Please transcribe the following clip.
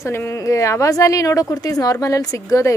So ನಿಮಗೆ ಅವಾಜಲ್ಲಿ ನೋಡೋ ಕುರ್ತೀಸ್ ನಾರ್ಮಲಲ್ಲಿ ಸಿಗೋದೇ.